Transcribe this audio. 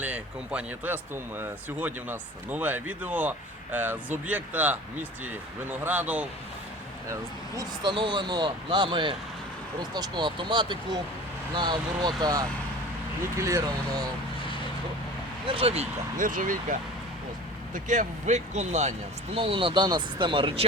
Компанії Тестум. Сьогодні у нас нове відео з об'єкта в місті Виноградов. Тут встановлено нами розпашну автоматику на ворота нікелірованого. Нержавійка. Нержавійка. Ось таке виконання. Встановлена дана система.